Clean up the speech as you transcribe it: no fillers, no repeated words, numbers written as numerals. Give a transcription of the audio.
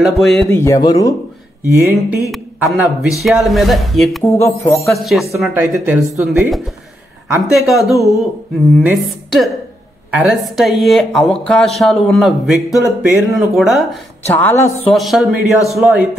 వెళ్ళబోయేది ఎవరు, ఏంటి అన్న విషయాల మీద ఎక్కువగా ఫోకస్ చేస్తున్నట్టు అయితే తెలుస్తుంది. అంతేకాదు, నెక్స్ట్ అరెస్ట్ అయ్యే అవకాశాలు ఉన్న వ్యక్తుల పేర్లను కూడా చాలా సోషల్ మీడియాస్లో అయితే.